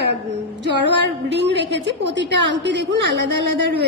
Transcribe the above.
জড়োয়ার ring রেখেছি। প্রতিটা আংটি দেখুন আলাদা আলাদা রয়েছে।